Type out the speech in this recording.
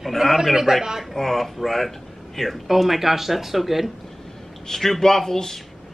Well, now I'm going to break off right here. Oh my gosh, that's so good. Stroopwafels.